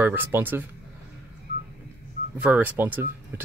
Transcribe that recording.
Very responsive. Very responsive, which